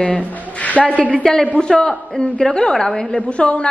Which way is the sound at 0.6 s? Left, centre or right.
Left.